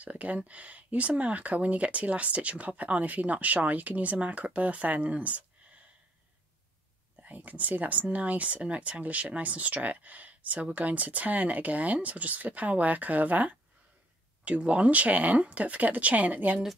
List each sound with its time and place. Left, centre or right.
0.0 s speech: right
7.2 s speech: right